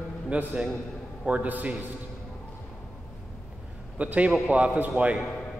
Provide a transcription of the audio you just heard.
missing, or deceased. The tablecloth is white.